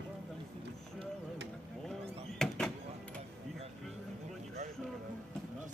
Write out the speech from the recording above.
Там звучала у Волги, и клятва ни шагу.